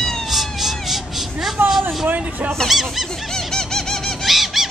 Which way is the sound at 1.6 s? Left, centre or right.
Right.